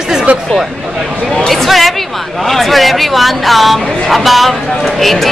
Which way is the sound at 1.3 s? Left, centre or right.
Centre.